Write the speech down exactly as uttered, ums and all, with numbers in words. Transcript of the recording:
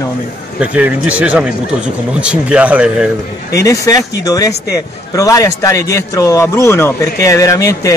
Perché in discesa mi butto giù come un cinghiale. E in effetti dovreste provare a stare dietro a Bruno, perché è veramente